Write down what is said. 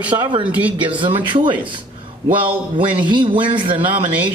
Sovereignty gives them a choice. Well, when he wins the nomination,